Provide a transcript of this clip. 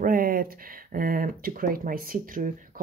Red to create my see-through.